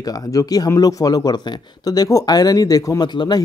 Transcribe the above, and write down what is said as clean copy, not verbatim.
का, जो कि हम लोग फॉलो करते हैं। तो देखो आयरनी देखो, मतलब ना।